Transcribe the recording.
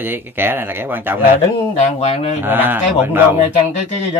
Vậy cái kẻ này là kẻ quan trọng nè. Đứng đàng hoàng đi, đặt cái bụng vô ngay chân cái.